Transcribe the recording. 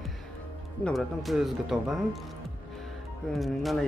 Dobra, tam to jest gotowe. Naleję.